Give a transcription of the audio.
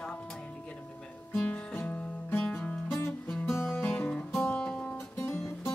Job plan to get them to move.